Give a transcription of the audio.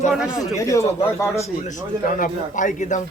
সুযোগ। কারণ আপনি পাইকারি দাম।